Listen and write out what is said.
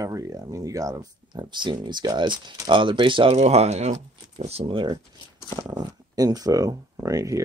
I mean, you gotta have seen these guys. They're based out of Ohio. Got some of their info right here.